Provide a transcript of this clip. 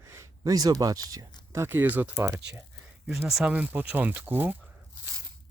No i zobaczcie, takie jest otwarcie. Już na samym początku.